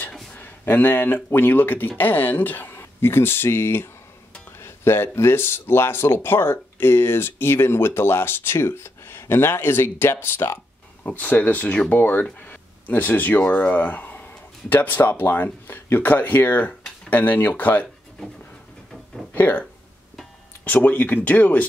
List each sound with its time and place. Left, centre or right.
0.7 s speech: left
11.2 s speech: left
19.3 s speech: left
20.6 s speech: left